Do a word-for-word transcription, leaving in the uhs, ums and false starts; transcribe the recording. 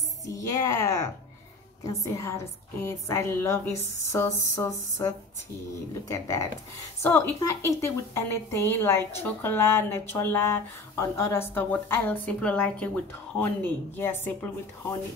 Yeah, you can see how this is. I love it, so so softy. Look at that. So you can eat it with anything like chocolate, Nutella, and other stuff, but I simply like it with honey. Yeah, simply with honey.